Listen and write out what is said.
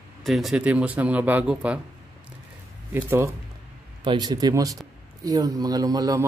10 centimos na mga bago pa. Ito, 5 centimos. Yun, mga lumalama.